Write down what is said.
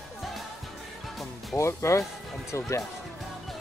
From birth until death.